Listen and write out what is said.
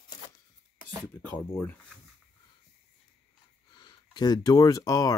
Stupid cardboard. Okay, the doors are